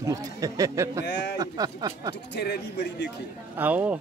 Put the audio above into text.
Dokotera ary mariny ake. Ao.